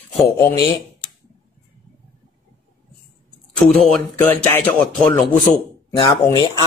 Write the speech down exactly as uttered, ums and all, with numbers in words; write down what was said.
โหองค์นี้ ทูโทนเกินใจจะอดทนหลวงปู่สุขนะครับองค์นี้